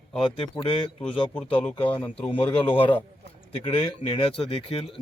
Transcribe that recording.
ते पुढे तुळजापूर तालुका, नंतर उमरगा लोहारा तिकडे नेण्याचं देखील.